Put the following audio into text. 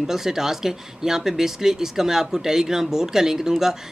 Simple से task हैं। यहाँ पे बेसिकली इसका मैं आपको टेलीग्राम बोर्ड का लिंक दूंगा।